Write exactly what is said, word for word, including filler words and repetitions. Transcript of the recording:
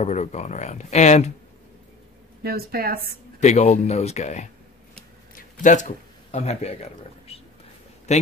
Going around. And Nosepass. Big old nose guy. But that's cool. I'm happy I got a reverse.